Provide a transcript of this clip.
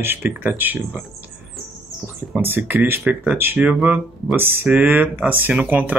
Expectativa. Porque quando você cria expectativa, você assina o contrato.